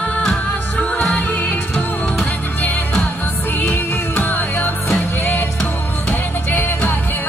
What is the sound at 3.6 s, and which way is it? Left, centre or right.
Music, left.